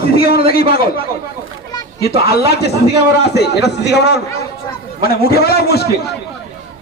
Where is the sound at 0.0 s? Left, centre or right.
Left.